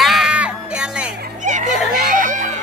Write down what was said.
Feeling.